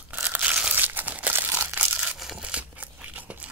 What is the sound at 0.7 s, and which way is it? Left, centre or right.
Crumpling, right.